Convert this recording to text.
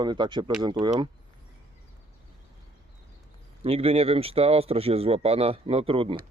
Tak się prezentują. Nigdy nie wiem, czy ta ostrość jest złapana. No trudno.